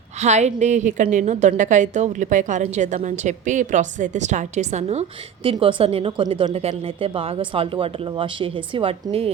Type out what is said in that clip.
Hi అండి, ఇక్కడ నేను దొండకాయతో ఉల్లిపాయ కారం చేద్దామని చెప్పి ప్రాసెస్ అయితే స్టార్ట్ చేశాను. దీనికోసం నేను కొన్ని దొండకాయలను అయితే బాగా సాల్ట్ వాటర్లో వాష్ చేసేసి వాటిని